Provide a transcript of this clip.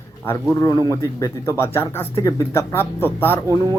আর গুরুর অনুমতি ব্যতীত বা যার কাছ থেকে বিদ্যা প্রাপ্ত তার অনুমতি।